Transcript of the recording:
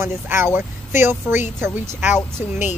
On this hour, feel free to reach out to me.